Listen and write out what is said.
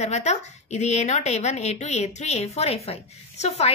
తర్వాత ఇది A0, A1, A2, A3, A4, A5. So 5.